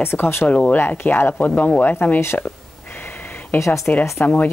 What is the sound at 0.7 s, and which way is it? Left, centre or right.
Speech, left.